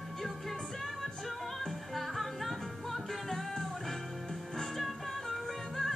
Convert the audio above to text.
You can say what you want, I'm not walking out. Stop on the river.